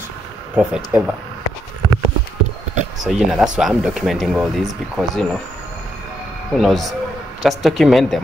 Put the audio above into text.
prophet ever. So, you know, that's why I'm documenting all these, because, you know, who knows, just document them.